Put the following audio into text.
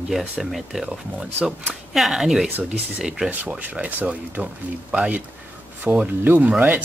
Just a matter of moments. So yeah, anyway, so this is a dress watch, right? So you don't really buy it for the lume, right?